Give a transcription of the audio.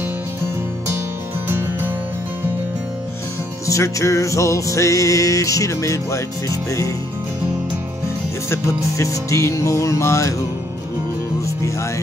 The searchers all say she'd have made Whitefish Bay if they put 15 more miles behind.